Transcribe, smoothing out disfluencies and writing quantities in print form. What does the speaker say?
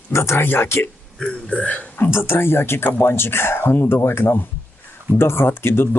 До трояки. До трояки, кабанчик. А ну давай к нам. До хатки, додому.